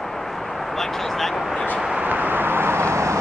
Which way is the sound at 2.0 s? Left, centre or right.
Right.